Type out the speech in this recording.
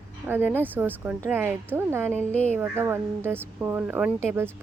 ಅದನ್ನು ಸೋಸ್ಕೊಂಡ್ರೆ ಆಯಿತು. ನಾನಿಲ್ಲಿ ಇವಾಗ 1 ಟೇಬಲ್ ಸ್ಪೂನ್.